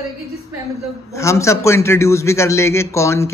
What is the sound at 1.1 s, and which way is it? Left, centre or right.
A man's voice, centre.